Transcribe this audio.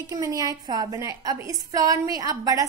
कि मैंने यहाँ एक फ्लावर बनाया। अब इस फ्लावर में आप बड़ा